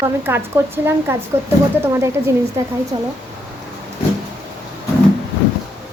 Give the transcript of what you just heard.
আমি কাজ করছিলাম, কাজ করতে করতে তোমাদের একটা জিনিস দেখাই, চলো।